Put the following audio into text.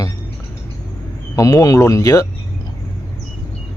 มะม่วงหล่นเยอะ